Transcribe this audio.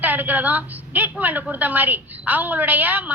எடுக்கிறதும் treatment கொடுத்த மாதிரி அவங்களுடைய.